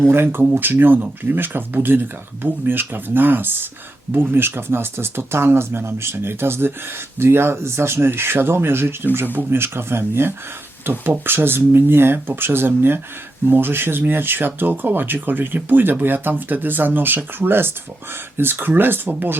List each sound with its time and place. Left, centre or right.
0.1 s speech: right
9.6 s speech: right